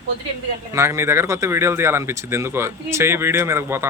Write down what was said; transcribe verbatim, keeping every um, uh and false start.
పొద్దున ఎనిమిది గంటలకు. నాకు నీ దగ్గరకు వస్తే వీడియోలు తీయాలనిపించింది ఎందుకో. చెయ్యి వీడియో మీదకి పోతా.